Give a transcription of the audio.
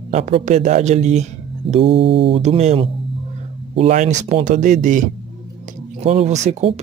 Na propriedade ali do memo, o lines.add. E quando você